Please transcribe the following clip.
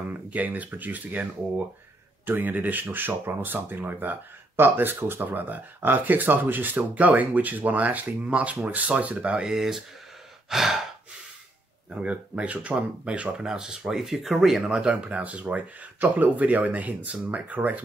getting this produced again or doing an additional shop run or something like that. But there's cool stuff like that. Kickstarter, which is still going, which is one I actually much more excited about, is... And I'm going to try and make sure I pronounce this right. If you're Korean and I don't pronounce this right, drop a little video in the hints and correct